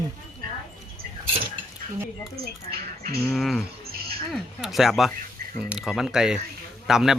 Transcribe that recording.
แซ่บบ่ ข้าวมันไก่ตำแน่